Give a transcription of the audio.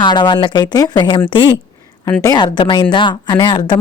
ఆడవాళ్ళకైతే ఫెహెమ్తి అంటే అర్థమైందా అనే అర్థం.